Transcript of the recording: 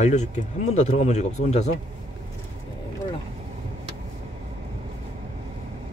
알려줄게. 한 번도 들어가 본 적 없어 혼자서? 몰라.